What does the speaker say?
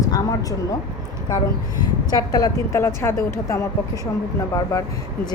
আমার জন্য, কারণ চারতলা তিনতলা ছাদে ওঠা তো আমার পক্ষে সম্ভব না বারবার।